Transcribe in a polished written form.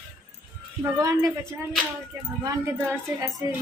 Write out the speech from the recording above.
भगवान ने बचा लिया और क्या, भगवान के द्वारा से ऐसे।